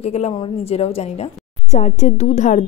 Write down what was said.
গেলাম আমরা নিজেরাও জানি না। চার্চের দুধার।